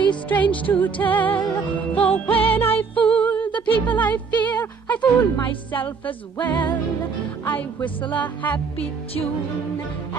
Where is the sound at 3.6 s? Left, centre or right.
Left.